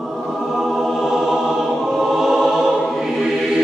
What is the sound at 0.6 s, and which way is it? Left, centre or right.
Music, centre.